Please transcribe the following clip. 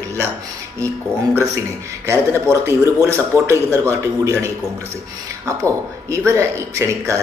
എല്ലാം ഈ കോൺഗ്രസിനെ കേരളത്തിന്റെ പുറത്ത് ഇവർ പോലും സപ്പോർട്ട് ചെയ്യുന്ന ഒരു പാർട്ടി കൂടിയാണ് ഈ കോൺഗ്രസ്. അപ്പോൾ ഇവരെ ക്ഷണിക്കാതെ.